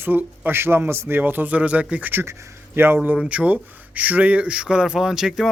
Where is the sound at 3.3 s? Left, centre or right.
Right.